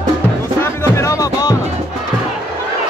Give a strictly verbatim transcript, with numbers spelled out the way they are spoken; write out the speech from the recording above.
Não sabe dominar uma bola.